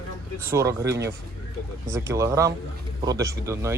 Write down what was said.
40 гривнів за кілограм. Продаж від 1.